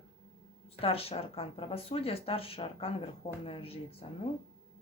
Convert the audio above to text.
Старший аркан правосудия, старший аркан Верховная Жрица. Ну,